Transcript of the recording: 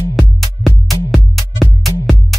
(no speech)